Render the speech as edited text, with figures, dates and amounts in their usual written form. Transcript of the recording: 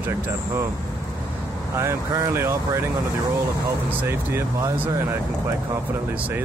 Project at home. I am currently operating under the role of health and safety advisor, and I can quite confidently say